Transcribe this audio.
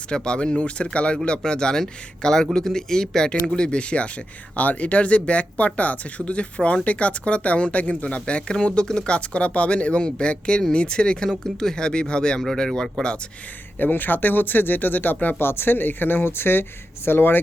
পাবেন। নুটসের কালারগুলো আপনারা জানেন, কালারগুলো কিন্তু এই প্যাটার্নগুলোই বেশি আসে। আর এটার যে ব্যাক পার্টটা আছে, শুধু যে ফ্রন্টে কাজ করা তেমনটা কিন্তু না, ব্যাকের মধ্যেও কিন্তু কাজ করা পাবেন এবং ব্যাকের নিচের এখানেও কিন্তু হ্যাভিভাবে এমব্রয়ডারি ওয়ার্ক করা আছে। এবং সাথে হচ্ছে যেটা যেটা আপনারা পাচ্ছেন, এখানে হচ্ছে সালোয়ারে।